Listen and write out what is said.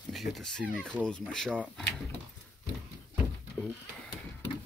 You get to see me close my shop. Oop.